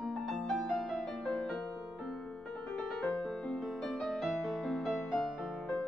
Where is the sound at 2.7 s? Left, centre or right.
Centre.